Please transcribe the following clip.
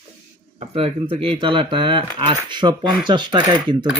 আপনারা কিন্তু এই তালাটা 850 টাকায় কিন্তু।